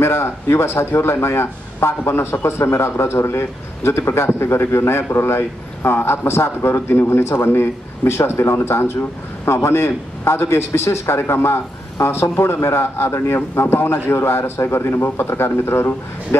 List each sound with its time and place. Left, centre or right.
0.0 s a man's voice: left
15.0 s a man's voice: left